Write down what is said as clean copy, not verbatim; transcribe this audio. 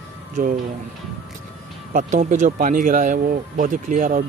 जो पत्तों पे जो पानी गिरा है वो बहुत ही क्लियर और।